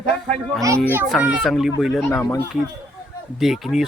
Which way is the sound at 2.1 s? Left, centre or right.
Centre.